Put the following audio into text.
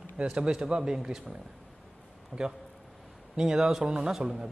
இதை step by ஸ்டெப்பாக அப்படியே இன்க்ரீஸ் பண்ணுங்கள். ஓகேவா? நீங்கள் ஏதாவது சொல்லணுன்னா சொல்லுங்கள்.